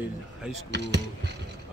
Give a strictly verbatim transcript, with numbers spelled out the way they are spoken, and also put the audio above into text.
High school.